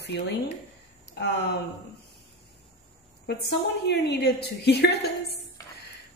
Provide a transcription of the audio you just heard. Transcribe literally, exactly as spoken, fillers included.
Feeling. Um, but someone here needed to hear this.